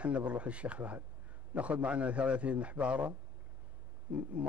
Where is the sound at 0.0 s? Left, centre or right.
Right.